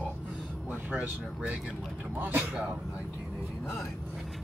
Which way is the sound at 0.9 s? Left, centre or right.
Right.